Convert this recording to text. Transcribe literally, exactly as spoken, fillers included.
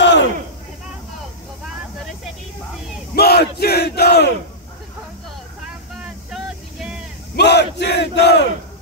背番号ごばんドルシェビッチ。マッチンタウン。背番号さんばん庄司源。マッチンタウン。